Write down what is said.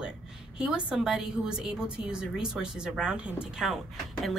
He was somebody who was able to use the resources around him to count and